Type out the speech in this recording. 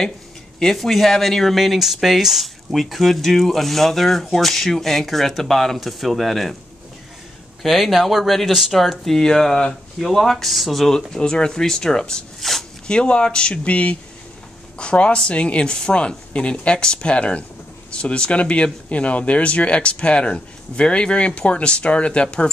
If we have any remaining space, we could do another horseshoe anchor at the bottom to fill that in. Okay, now we're ready to start the heel locks. Those are our three stirrups. Heel locks should be crossing in front in an X pattern. So there's going to be a, you know, there's your X pattern. Very, very important to start at that perfect